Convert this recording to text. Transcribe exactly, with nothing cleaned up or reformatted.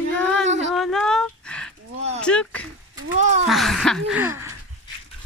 Yan, Olaf. Wow. Tuk. Wow.